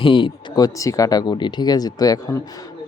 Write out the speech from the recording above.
করছি কাটাকুটি, ঠিক আছে? তো এখন।